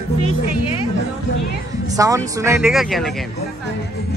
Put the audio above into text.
Fish है ये, जो कि साउंड सुनाई देगा क्या लेकिन?